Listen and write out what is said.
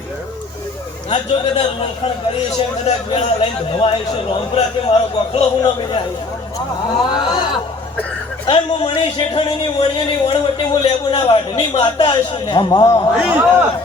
આજ જો કદાચ ઓળખાણ કરી છે, કદાચ વેળા લઈને ધોવા આવી છે રોમપુરા કે મારો ગોખલો હું ન મેળ્યા આવી. અને હું મણી શેઠાણીની વણિયાની વણવટી, હું લેબુના વાઢની માતા હશું ને.